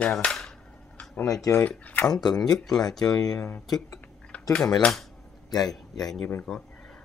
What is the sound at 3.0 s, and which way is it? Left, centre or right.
Speech, left.